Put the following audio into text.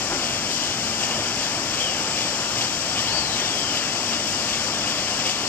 (no speech)